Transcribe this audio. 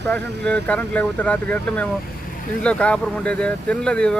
పేషెంట్లు కరెంట్ లేకపోతే రాత్రి ఎట్లా మేము ఇంట్లో కాపురం ఉండేది, తినలేదు.